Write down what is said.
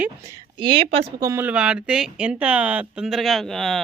ఏ పసుపు కొమ్ములు వాడితే ఎంత తొందరగా.